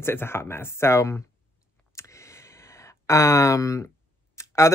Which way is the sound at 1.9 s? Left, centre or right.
Left.